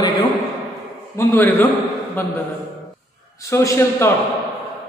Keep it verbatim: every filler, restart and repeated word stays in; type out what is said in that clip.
ಮುಂದುವರಿದು ಬಂದದ. Social thought.